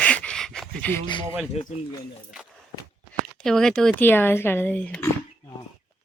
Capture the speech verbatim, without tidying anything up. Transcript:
येऊन मोबाईल खेचून घेऊन जायचा. ते बघा, तो ती आवाज काढत. हा.